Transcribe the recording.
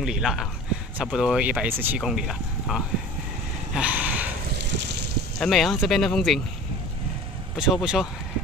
里了啊，差不多117公里了啊，唉，很美啊，这边的风景，不错不错。